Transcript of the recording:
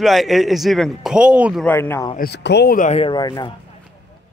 Like it's even cold right now. It's cold out here right now.